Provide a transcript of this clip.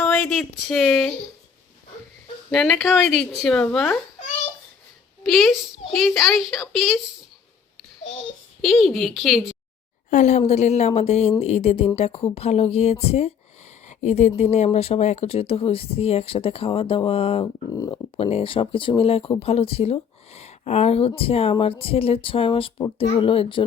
খাওয়াই দিচ্ছে, নানা খাওয়াই দিচ্ছে বাবা। প্লিজ প্লিজ, আরে প্লিজ, এই দেখে। আলহামদুলিল্লাহ, আমাদের ঈদের দিনটা খুব ভালো গিয়েছে। ঈদের দিনে আমরা সবাই একত্রিত হয়েছি, একসাথে খাওয়া দাওয়া, মানে সব কিছু মিলায় খুব ভালো ছিল। আর হচ্ছে আমার ছেলের 6 মাস পড়তে হলো, এর জন্য।